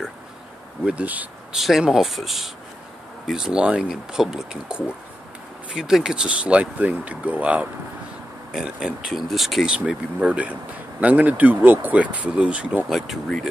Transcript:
Where this same office is lying in public in court. If you think it's a slight thing to go out and to, in this case, maybe murder him, and I'm going to do real quick for those who don't like to read it.